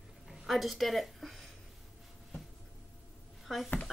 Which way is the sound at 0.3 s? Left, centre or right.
Centre.